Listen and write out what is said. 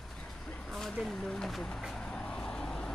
আমাদের লোম্বক।